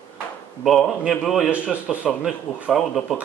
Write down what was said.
Bo nie było jeszcze stosownych uchwał do